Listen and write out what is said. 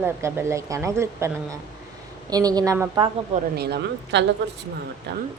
இருக்க பெல் ஐக்கானை கிளிக் பண்ணுங்கள். இன்றைக்கி நம்ம பார்க்க போகிற நிலம் கள்ளக்குறிச்சி மாவட்டம்.